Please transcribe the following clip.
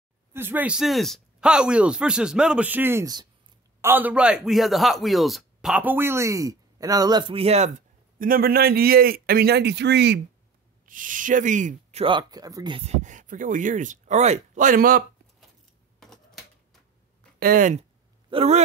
This race is Hot Wheels versus Metal Machines. On the right, we have the Hot Wheels Papa Wheelie. And on the left, we have the number 93 Chevy truck. I forget what year it is. All right, light them up. And let it rip.